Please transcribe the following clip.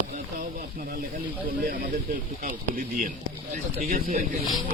তাও আপনারা লেখালেখি করলে আমাদেরকে একটু কাগজগুলি দিয়েন, ঠিক আছে?